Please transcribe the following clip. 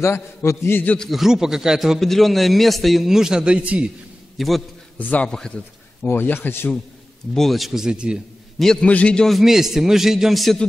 Да? Вот идет группа какая-то в определенное место, и нужно дойти. И вот запах этот. О, я хочу булочку зайти. Нет, мы же идем вместе, мы же идем все туда.